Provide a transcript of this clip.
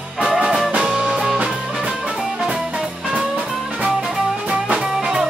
(no speech)